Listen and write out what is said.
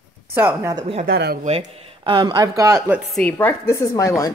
So now that we have that out of the way, I've got, let's see, this is my lunch.